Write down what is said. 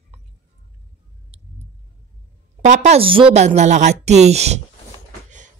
Papa zoba azalaka te.